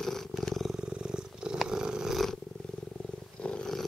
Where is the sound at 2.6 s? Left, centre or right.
Left.